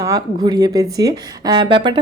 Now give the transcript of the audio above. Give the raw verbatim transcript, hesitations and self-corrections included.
ঘুরিয়ে পেঁচিয়ে ব্যাপারটা।